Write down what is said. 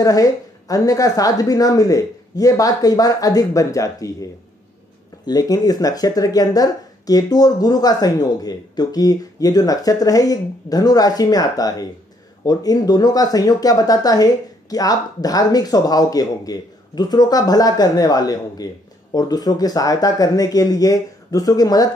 रहे, अन्य का साथ भी न मिले, ये बात कई बार अधिक बन जाती है। लेकिन इस नक्षत्र के अंदर केतु और गुरु का संयोग है, क्योंकि ये जो नक्षत्र है ये धनु राशि में आता है और इन दोनों का संयोग क्या बताता है कि आप धार्मिक स्वभाव के होंगे, दूसरों का भला करने वाले होंगे और दूसरों की सहायता करने के लिए, दूसरों की मदद।